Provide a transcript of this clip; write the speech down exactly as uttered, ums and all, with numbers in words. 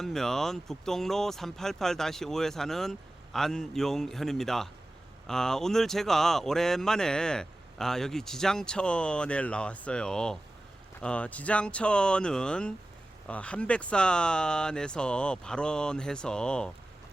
면 북동로 삼팔팔 다시 오에 사는 안용현입니다. 아, 오늘 제가 오랜만에 아, 여기 지장천에 나왔어요. 어, 지장천은 어, 함백산에서 발원해서